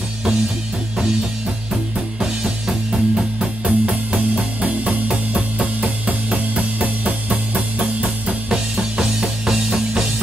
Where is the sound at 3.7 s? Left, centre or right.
Right.